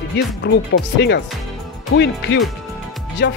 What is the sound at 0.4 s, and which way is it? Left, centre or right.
Speech, left.